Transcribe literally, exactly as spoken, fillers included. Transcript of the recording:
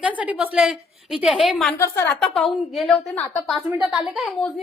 साठी बसले इथे. हे मानकर सर आता पाहून गेले होते ना, आता पाच मिनिटात आले का हे मोजणी?